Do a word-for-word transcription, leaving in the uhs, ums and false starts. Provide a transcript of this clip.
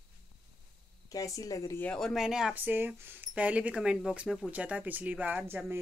कैसी लग रही है। और मैंने आपसे पहले भी कमेंट बॉक्स में पूछा था पिछली बार जब मैं।